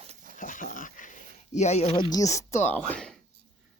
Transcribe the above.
Ха-ха. Я його дістав.